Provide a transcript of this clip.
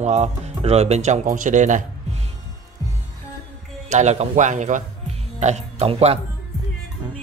Rồi bên trong con CD này. Đây là cổng quang nha các bác. Đây, cổng quang.